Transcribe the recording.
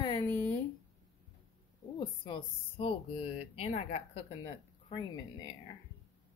Honey. Ooh, it smells so good. And I got coconut cream in there.